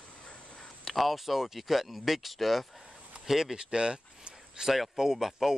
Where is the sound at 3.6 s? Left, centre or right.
Right.